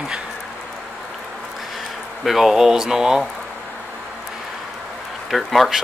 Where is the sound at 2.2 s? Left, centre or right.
Centre.